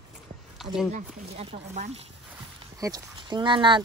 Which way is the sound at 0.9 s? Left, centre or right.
Centre.